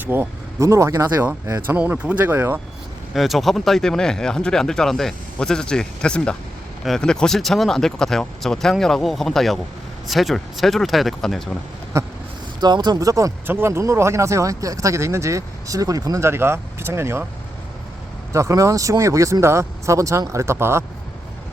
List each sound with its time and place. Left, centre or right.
0.0 s speech: right
0.6 s speech: right
1.6 s speech: right
3.2 s speech: centre
11.9 s a sound: right
12.5 s speech: right
13.5 s speech: right
16.2 s speech: right
18.3 s speech: right